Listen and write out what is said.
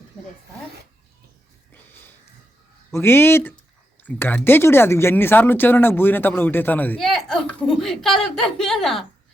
Okay, Gadde చూడు, అది ఎన్నిసార్లు వచ్చారో నాకు భూమిన తప్పుడు ఒకటేతాను అది. కలుపుతాను కదా.